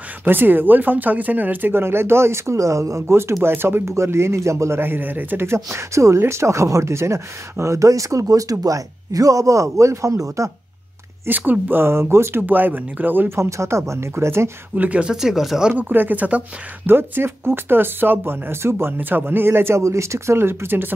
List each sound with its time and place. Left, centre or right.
0.2 s speech: right
4.7 s speech: right
11.2 s speech: right
12.4 s speech: right
13.4 s speech: right
14.8 s speech: right
15.0 s speech: centre
15.9 s speech: right
16.8 s speech: right
18.9 s speech: right
19.8 s speech: right